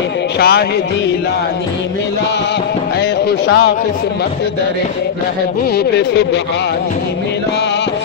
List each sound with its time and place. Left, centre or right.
0.4 s speech: left
3.0 s music: left
5.8 s speech: left